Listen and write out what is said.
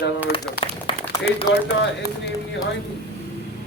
জানানোর জন্য। এই দলটা এমনি এমনি হয়নি।